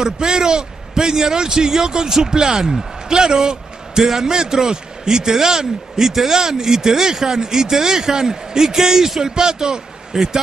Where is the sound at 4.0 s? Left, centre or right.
Centre.